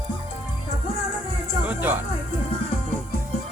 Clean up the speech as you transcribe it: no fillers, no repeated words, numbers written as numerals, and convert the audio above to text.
กับพวกเรารถแห่จอด สุดยอด หน่อยที่ห้า